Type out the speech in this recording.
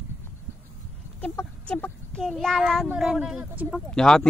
चिपक चिपक के लाला गंदी चिपक। हाथ।